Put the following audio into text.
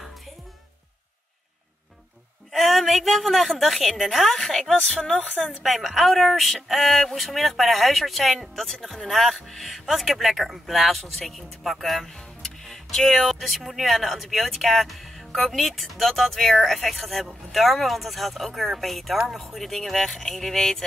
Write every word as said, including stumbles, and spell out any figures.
Um, ik ben vandaag een dagje in Den Haag. Ik was vanochtend bij mijn ouders. Uh, ik moest vanmiddag bij de huisarts zijn. Dat zit nog in Den Haag. Want ik heb lekker een blaasontsteking te pakken. Chill. Dus ik moet nu aan de antibiotica. Ik hoop niet dat dat weer effect gaat hebben op mijn darmen. Want dat haalt ook weer bij je darmen goede dingen weg. En jullie weten,